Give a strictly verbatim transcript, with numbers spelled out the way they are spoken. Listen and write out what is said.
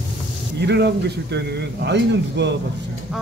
일을 하고 계실 때는 아이는 누가 봐주세요?